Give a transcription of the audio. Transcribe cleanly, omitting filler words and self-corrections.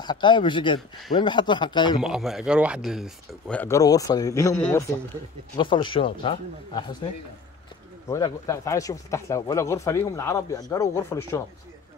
حقايب وش قد؟ وين بيحطوا حقايب؟ هم يأجروا واحد يأجروا غرفة ليهم وغرفه للشنط. ها يا حسني؟ بقول لك تعالى شوف تحت، بقول لك غرفة ليهم العرب يأجروا وغرفه للشنط.